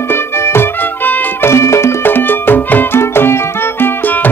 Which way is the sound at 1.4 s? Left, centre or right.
Left.